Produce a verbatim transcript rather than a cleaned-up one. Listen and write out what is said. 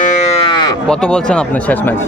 কত বলছেন আপনি শেষ ম্যাচ?